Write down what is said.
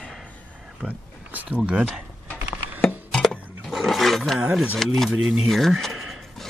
But still good. And what I do with that is I leave it in here.